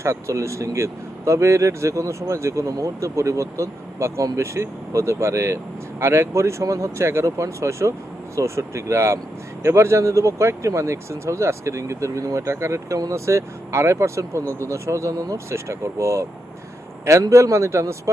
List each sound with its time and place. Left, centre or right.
0.0 s speech: right